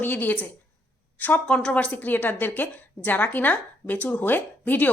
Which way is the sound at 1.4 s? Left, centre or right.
Centre.